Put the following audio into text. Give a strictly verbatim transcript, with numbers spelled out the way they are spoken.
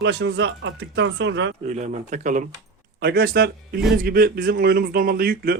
Flash'ınıza attıktan sonra böyle hemen takalım. Arkadaşlar, bildiğiniz gibi bizim oyunumuz normalde yüklü.